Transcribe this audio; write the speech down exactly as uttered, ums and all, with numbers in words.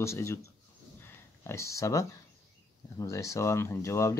اوس أزیُک اَسہِ سبق یَتھ منٛز اَسہِ سوالَن ہٕنٛدۍ جواب۔